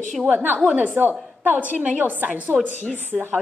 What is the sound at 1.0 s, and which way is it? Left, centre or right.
Speech, right.